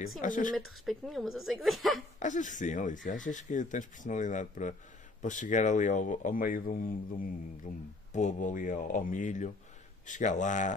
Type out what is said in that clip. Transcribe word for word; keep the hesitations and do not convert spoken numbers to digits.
Achas, Sim, mas eu não meto respeito nenhum, mas eu sei que sim. Achas que sim, Alicia? Achas que tens personalidade para, para chegar ali ao, ao meio de um, de um, de um povo ali ao, ao milho, chegar lá,